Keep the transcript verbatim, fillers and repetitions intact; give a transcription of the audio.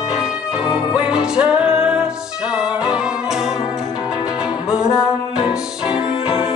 Winter sun, but I miss you.